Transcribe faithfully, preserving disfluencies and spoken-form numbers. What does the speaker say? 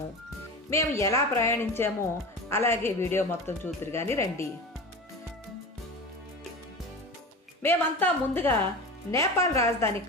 మేము ఎలా ప్రయాణించామో అలాగే వీడియో మొత్తం చూతురు కానీ రండి. మేమంతా ముందుగా నేపాల్ రాజధాని.